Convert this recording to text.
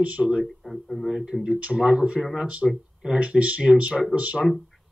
so they can do tomography on that, so they can actually see inside the sun.